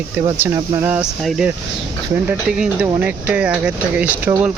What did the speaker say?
দেখতে পাচ্ছেন আপনারা সাইডের ফেন্ডারটি কিন্তু অনেকটাই আগের থেকে স্টেবল।